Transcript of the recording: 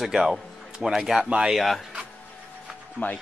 Ago, when I got my